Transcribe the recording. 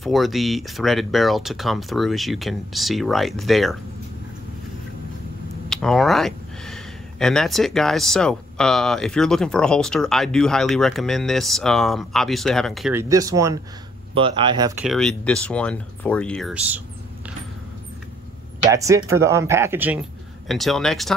for the threaded barrel to come through, as you can see right there. All right. And that's it, guys. So if you're looking for a holster, I do highly recommend this. Obviously, I haven't carried this one, but I have carried this one for years. That's it for the unpackaging. Until next time.